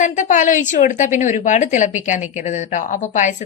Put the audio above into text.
തണുത്ത പാൽ ഒഴിച്ചു കൊടുത്താൽ പിന്നെ ഒരുപാട് തിളപ്പിക്കാൻ നിൽക്കരുത് കേട്ടോ. അപ്പൊ പായസം.